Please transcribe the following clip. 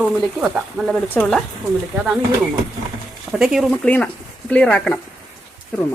റൂമിലേക്ക് വെക്കാം, നല്ല വെളിച്ചമുള്ള റൂമിലേക്ക്. അതാണ് ഈ റൂം. അപ്പോഴത്തേക്ക് ഈ റൂം ക്ലിയർ ആക്കണം ഈ റൂം.